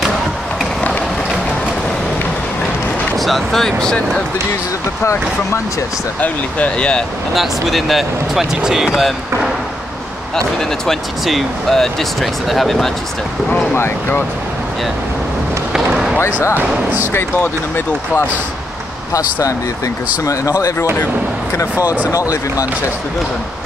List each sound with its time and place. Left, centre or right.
0.7 s run: left
3.2 s speech: centre
5.0 s speech: left
6.2 s speech: centre
7.3 s speech: centre
10.9 s speech: centre
13.7 s speech: left
15.9 s basketball bounce: centre
20.2 s speech: left
22.1 s speech: left